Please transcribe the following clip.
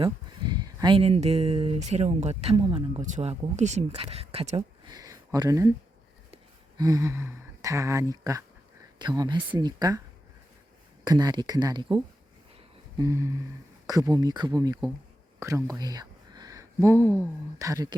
아이는 늘 새로운 것 탐험하는 거 좋아하고 호기심 가득하죠. 어른은 다 아니까, 경험했으니까 그날이 그날이고 그 봄이 그 봄이고 그런 거예요. 뭐 다를 게.